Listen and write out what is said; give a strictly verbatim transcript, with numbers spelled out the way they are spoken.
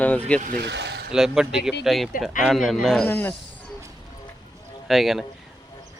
अननस घेतले तिला birthday gift gift अननस. अननस. आहे का नाही?